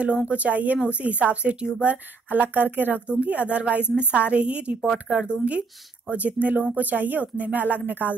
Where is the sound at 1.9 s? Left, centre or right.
Right.